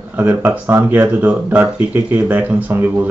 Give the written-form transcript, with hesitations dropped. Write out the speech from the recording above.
अगर पाकिस्तान की है तो जो .pk के बैकलिंक्स होंगे वो।